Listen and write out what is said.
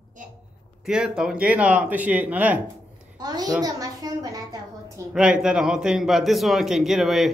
Yeah. Thiab tauv nceb no tib si no ne. Only the mushroom, but not the whole thing. Right, that's the whole thing, but this one can get away.